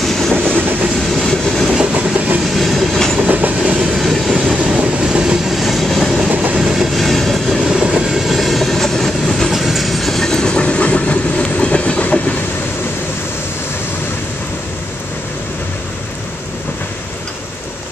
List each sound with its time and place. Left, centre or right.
0.0 s train: centre
0.6 s train: right
1.2 s train: centre
2.0 s train: right
2.5 s train: centre
3.3 s train: right
3.9 s vehicle: centre
4.6 s train: right
5.5 s train: centre
7.6 s train: centre
8.1 s train: centre
9.5 s train: centre; by 12.4 s left